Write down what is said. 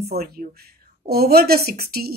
For you. Over the 60.